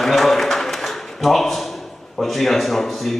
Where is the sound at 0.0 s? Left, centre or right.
Centre.